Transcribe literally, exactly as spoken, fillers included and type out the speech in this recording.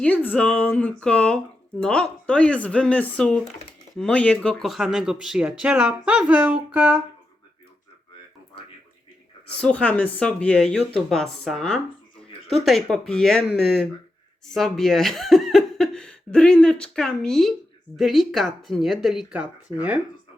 Jedzonko. No, to jest wymysł mojego kochanego przyjaciela Pawełka. Słuchamy sobie YouTubasa. Tutaj popijemy sobie drineczkami. Delikatnie, delikatnie.